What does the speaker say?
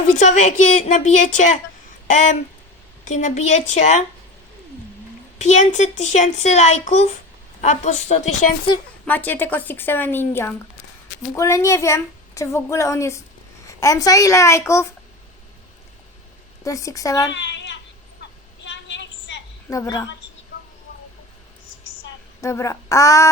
Widzowie, jakie nabijecie 500 tysięcy lajków, a po 100 tysięcy macie tylko Six Seven Yin Yang. W ogóle nie wiem, czy w ogóle on jest. Za ile lajków? Ten Six Seven? Ja nie chcę Dobra, dawać nikomu mojego Six Seven. Dobra. A.